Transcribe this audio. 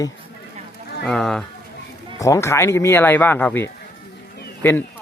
ของขายนี่จะมีอะไรบ้างครับพี่ เป็น